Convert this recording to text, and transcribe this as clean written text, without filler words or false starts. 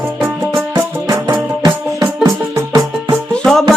সবাই।